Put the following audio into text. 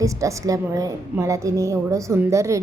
असल्यामुळे मला तिने एवढं सुंदर.